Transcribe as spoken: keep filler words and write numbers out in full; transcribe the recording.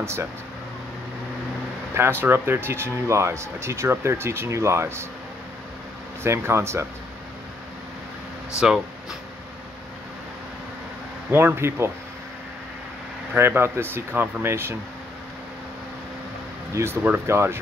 Concept. Pastor up there teaching you lies. A teacher up there teaching you lies. Same concept. So, warn people. Pray about this, seek confirmation. Use the Word of God as your